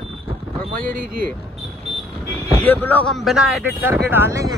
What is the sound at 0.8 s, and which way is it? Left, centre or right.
Speech, right.